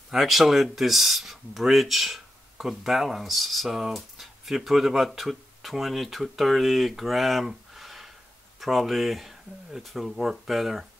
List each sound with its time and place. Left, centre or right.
0.1 s speech: centre